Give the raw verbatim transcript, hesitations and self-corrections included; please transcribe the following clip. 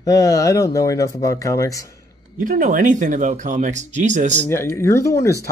Uh, I don't know enough about comics. You don't know anything about comics. Jesus. I mean, yeah, you're the one who's